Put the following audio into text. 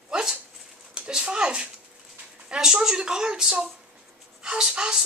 What? There's 5. And I showed you the card, so how is it possible?